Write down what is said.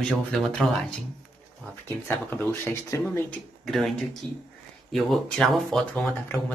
Hoje eu vou fazer uma trollagem. Ó, pra quem não sabe, meu cabelo está extremamente grande aqui. E eu vou tirar uma foto, vou mandar pra alguma.